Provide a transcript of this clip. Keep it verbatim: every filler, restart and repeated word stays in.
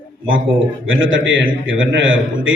మాకు వెన్ను తట్టి వెన్ను ఉండి.